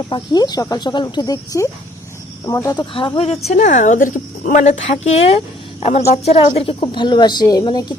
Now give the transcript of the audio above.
পাখি সকাল সকাল উঠে দেখছি, মনটা তো খারাপ হয়ে যাচ্ছে না ওদেরকে, মানে থাকে আমার বাচ্চারা ওদেরকে খুব ভালোবাসে, মানে কি।